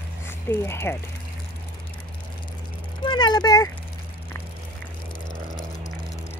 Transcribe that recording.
Stay ahead. Come on, Ella Bear.